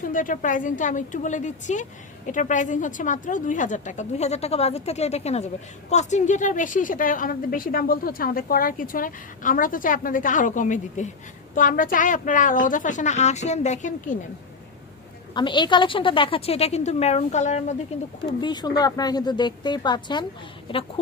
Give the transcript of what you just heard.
সুন্দর। এটার প্রাইজিংটা আমি একটু বলে দিচ্ছি। এটার প্রাইজিং হচ্ছে মাত্র 2000 টাকা। 2000 টাকা বাজেট থাকলে এটা কেনা যাবে। কস্টিং যেটার বেশি সেটা আমাদের বেশি দাম বলতে হচ্ছে, আমাদের করার কিছু নেই। আমরা তো চাই আপনাদেরকে আরো কমে দিতে। তো আমরা চাই আপনারা রওজা ফ্যাশনে আসেন, দেখেন, কিনেন। আমি এই কালেকশনটা দেখাচ্ছি, এটা কিন্তু মেরুন কালারের মধ্যে কিন্তু খুবই সুন্দর, আপনারা কিন্তু দেখতেই পাচ্ছেন। এটা খুব